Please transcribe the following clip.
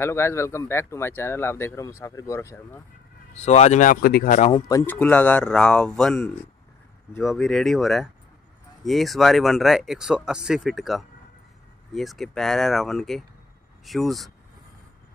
Hello guys, welcome back to my channel. आप देख रहे हो मुसाफिर गौरव शर्मा। सो आज मैं आपको दिखा रहा हूँ पंचकुला का रावण जो अभी रेडी हो रहा है। ये इस बारी बन रहा है 180 फीट का। ये इसके पैर है रावण के शूज़।